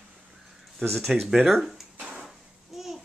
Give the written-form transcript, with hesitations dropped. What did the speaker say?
Does it taste bitter?